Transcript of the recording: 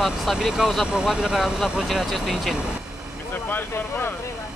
A stabilit cauza probabilă care a dus la producerea acestui incendiu. Mi se pare normal.